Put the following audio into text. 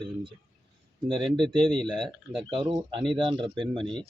5 இந்த 2 தேதியில் இந்த கரூர் அனிதான்ற பெண்மணி.